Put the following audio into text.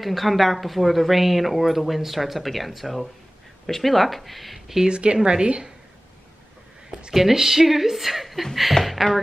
And come back before the rain or the wind starts up again. So wish me luck. He's getting ready. He's getting his shoes. And we're